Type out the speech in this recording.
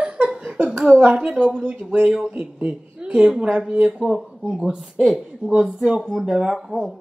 Ate n'obulungi bweyongedde, kekulabyeko ng'ozze okundabako.